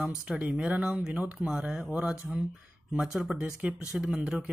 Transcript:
Study. मेरा नाम विनोद कुमार है और आज हम हिमाचल प्रदेश के प्रसिद्ध मंदिरों के।